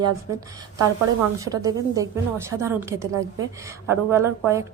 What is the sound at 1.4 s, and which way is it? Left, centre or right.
A woman's voice, centre.